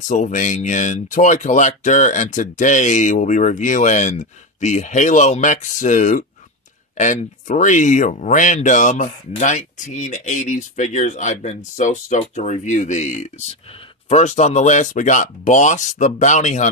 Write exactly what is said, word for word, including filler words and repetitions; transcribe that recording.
Pennsylvanian Toy Collector, and today we'll be reviewing the Halo Mech Suit and three random nineteen eighties figures. I've been so stoked to review these. First on the list, we got Boss the Bounty Hunter.